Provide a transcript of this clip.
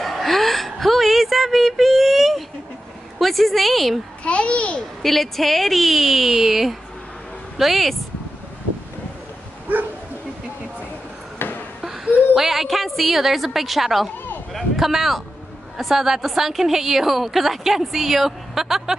Who is that, baby? What's his name? Teddy. Dile Teddy. Luis. Wait, I can't see you. There's a big shadow. Come out so that the sun can hit you, because I can't see you.